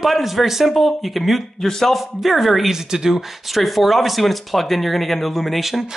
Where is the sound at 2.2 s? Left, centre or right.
Centre.